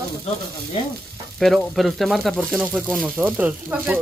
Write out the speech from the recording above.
Nosotros también. Pero usted, Marta, ¿por qué no fue con nosotros? Porque